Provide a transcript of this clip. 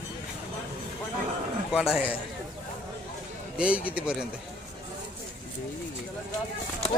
कोण आहे काय? द्यायची कितीपर्यंत?